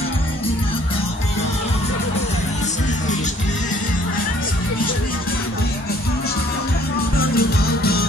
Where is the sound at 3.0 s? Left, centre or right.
Left.